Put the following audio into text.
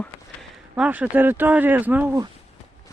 Наша територія знову.